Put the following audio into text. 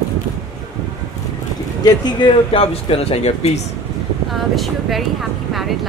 केतकी के क्या विश करना चाहेंगे please? Wish you a very happy married.